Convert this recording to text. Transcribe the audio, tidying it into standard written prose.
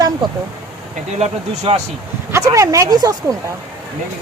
দাম কত? এটা হলো আপনার 280। আচ্ছা ভাই, ম্যাগি সস কোনটা?